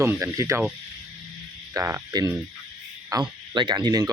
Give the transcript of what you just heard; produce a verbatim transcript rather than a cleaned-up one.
ชมกันคือเก่า ก็เป็น เอารายการที่หนึ่ง